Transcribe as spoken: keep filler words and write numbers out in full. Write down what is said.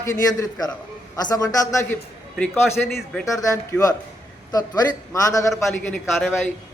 की नियंत्रित करावा. असं म्हणतात ना की precaution is better than cure. तर त्वरित महानगरपालिकेने कार्यवाही.